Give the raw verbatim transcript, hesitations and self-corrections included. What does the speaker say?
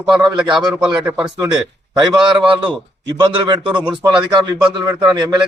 రూపాయలు రా, వీళ్ళకి యాభై రూపాయలు కట్టే పరిస్థితి ఉండే. తైబజార్ వాళ్ళు ఇబ్బందులు పెడుతున్నారు, మున్సిపల్ అధికారులు ఇబ్బందులు పెడుతున్నారు ఎమ్మెల్యే.